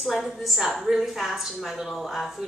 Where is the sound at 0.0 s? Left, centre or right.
Centre.